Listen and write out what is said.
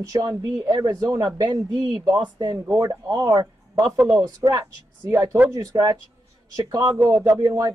Sean B, Arizona, Ben D, Boston, Gord R, Buffalo, Scratch. See, I told you, Scratch. Chicago, WNY.